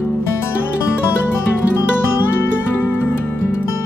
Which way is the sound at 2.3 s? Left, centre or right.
Left.